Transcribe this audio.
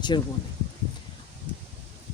Червоний.